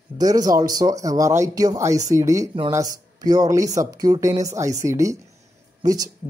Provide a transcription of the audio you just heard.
There is also a variety of ICD known as purely subcutaneous ICD, which